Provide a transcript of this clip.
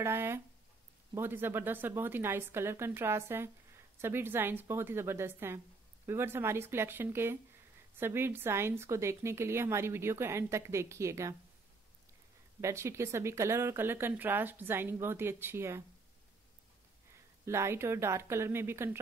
बड़ा है, बहुत ही ज़बरदस्त और बहुत ही nice colour contrast है। सभी डिज़ाइंस बहुत ही ज़बरदस्त हैं। व्यूअर्स, हमारी इस कलेक्शन के सभी डिज़ाइंस को देखने के लिए हमारी वीडियो को एंड तक देखिएगा। बेडशीट के सभी कलर और colour contrast designing बहुत ही अच्छी है। लाइट और डार्क कलर में भी कंट्रास्ट।